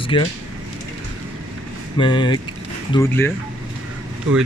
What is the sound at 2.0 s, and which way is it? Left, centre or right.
Speech, centre.